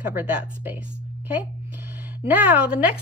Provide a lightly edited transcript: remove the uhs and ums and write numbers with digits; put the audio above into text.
Covered that space, okay? Now, the next